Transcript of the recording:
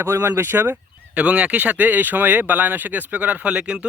পরিমাণ বেশি হবে এবং একই সাথে এই সময়ে বালাইনাশক স্প্রে করার ফলে কিন্তু